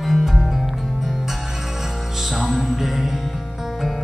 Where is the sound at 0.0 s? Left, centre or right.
Centre.